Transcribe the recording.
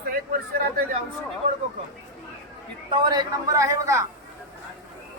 एक वर्ष राहते औषधी गोड कोकम. पित्तावर एक नंबर आहे बघा.